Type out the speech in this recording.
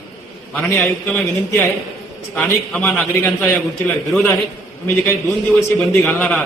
माननीय आयुक्तांना विनंती आहे, स्थानिक आम्हा नागरिकांचा या गोष्टीला विरोध आहे. तुम्ही जे काही 2 दिवस ही बंदी घालणार आहात.